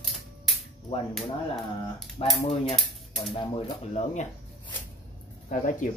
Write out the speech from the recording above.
Hoành của nó là 30 nha, hoành 30 rất là lớn nha. Coi cái chiều.